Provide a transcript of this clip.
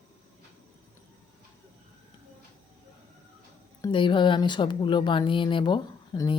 এইভাবে আমি সবগুলো বানিয়ে নেব। নিয়ে।